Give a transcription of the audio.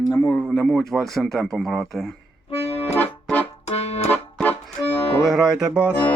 Не можуть вальсовим темпом грати. Коли граєте бас,